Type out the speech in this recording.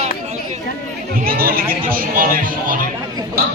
দুটো দলই কিন্তু সমানে সমানে।